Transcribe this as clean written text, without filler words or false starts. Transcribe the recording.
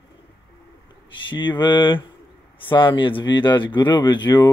Siwy samiec widać, gruby dziób.